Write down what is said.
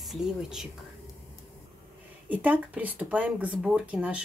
Сливочек. Итак, приступаем к сборке нашего.